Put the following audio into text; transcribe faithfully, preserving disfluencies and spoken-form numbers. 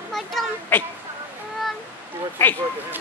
Hey. Hey.